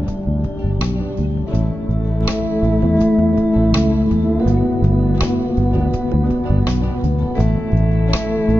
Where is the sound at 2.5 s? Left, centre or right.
Left.